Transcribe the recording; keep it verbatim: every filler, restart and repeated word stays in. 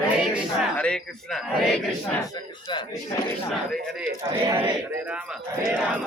Hare Krishna Hare Krishna Krishna Krishna Hare Hare Hare Rama.